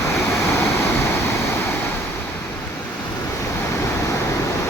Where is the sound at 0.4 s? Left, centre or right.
Left.